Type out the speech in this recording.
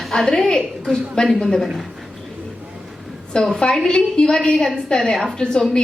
ಆದ್ರೆ ಬನ್ನಿ, ಮುಂದೆ ಬನ್ನಿ. ಸೊ ಫೈನಲಿ ಇವಾಗ ಹೇಗೆ ಅನಿಸ್ತಾ ಇದೆ after so many?